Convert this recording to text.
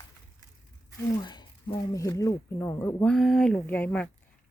โอ้ยมองไม่เห็นลูกพี่น้องเออว้ายลูกใหญ่มาก